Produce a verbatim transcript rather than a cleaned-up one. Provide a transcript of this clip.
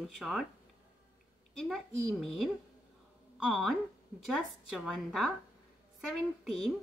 Screenshot in an email on just Jawanda seventeen.